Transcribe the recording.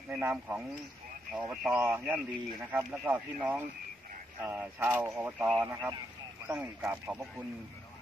ในนามของ อบตย่านรีนะครับ แล้วก็พี่น้อง ชาวอบตนะครับ ต้องกราบขอบพระคุณ